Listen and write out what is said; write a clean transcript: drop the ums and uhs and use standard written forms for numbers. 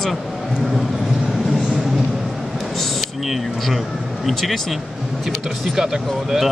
С ней уже интересней. Типа тростника такого, да? Да.